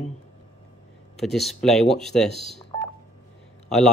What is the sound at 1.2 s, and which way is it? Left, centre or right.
Speech, centre.